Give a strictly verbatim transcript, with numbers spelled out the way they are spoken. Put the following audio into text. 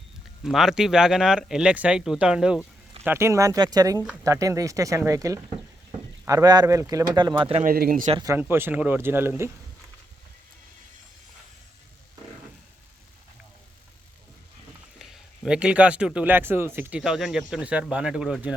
Maruti WagonR L X I two thousand thirteen manufacturing thirteen registration vehicle. అరవై ఆరు వేల కిలోమీటర్లు మాత్రమే తిరిగింది sir. Front position కూడా ఒరిజినల్ ఉంది. Vehicle cost two lakhs sixty thousand చెప్తుంది సార్. బానట్ కూడా ఒరిజినల్.